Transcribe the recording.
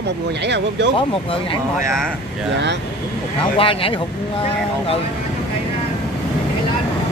Một người nhảy không chú? Có một người nhảy một. À. Dạ. Hôm qua nhảy hụt người.